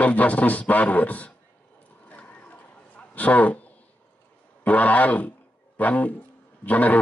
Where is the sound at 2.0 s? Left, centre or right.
Left.